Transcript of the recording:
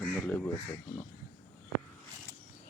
সুন্দর লেবু আছে এখনো।